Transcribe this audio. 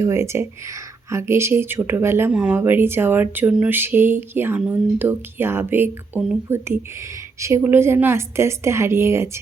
হয়ে যায়। আগে সেই ছোটোবেলা মামাবাড়ি যাওয়ার জন্য সেই কী আনন্দ, কী আবেগ, অনুভূতি, সেগুলো যেন আস্তে আস্তে হারিয়ে গেছে।